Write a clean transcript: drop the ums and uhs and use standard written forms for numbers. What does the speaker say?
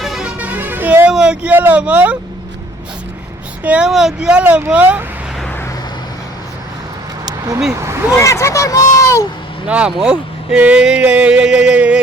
এ মা, কি হলো মা? এ মা, কি হলো মা? তুমি মৌ আছে তোর মৌ? না মৌ, এই।